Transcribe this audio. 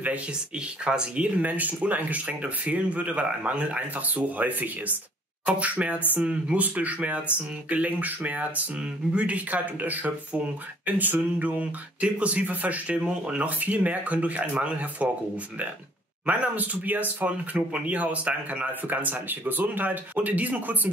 Welches ich quasi jedem Menschen uneingeschränkt empfehlen würde, weil ein Mangel einfach so häufig ist. Kopfschmerzen, Muskelschmerzen, Gelenkschmerzen, Müdigkeit und Erschöpfung, Entzündung, depressive Verstimmung und noch viel mehr können durch einen Mangel hervorgerufen werden. Mein Name ist Tobias von Knop und Niehaus, deinem Kanal für ganzheitliche Gesundheit, und in diesem kurzen